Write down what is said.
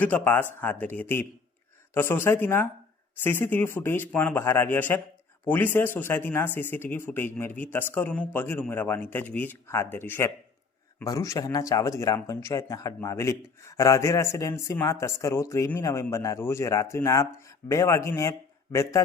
તપાસ હાથ ધરી હતી. તો સોસાયટીના સીસીટીવી ફૂટેજ પણ બહાર આવ્યા છે. પોલીસે સોસાયટીના સીસીટીવી ફૂટેજ મેળવી તસ્કરોનું પગેરું મેળવવાની તજવીજ હાથ ધરી છે. ભરૂચ શહેરના ચાવજ ગ્રામ પંચાયતના હદમાં આવેલી રાધે રેસિડેન્સીમાં તસ્કરો 13મી નવેમ્બરના રોજ રાત્રિના 2 વાગીને 42.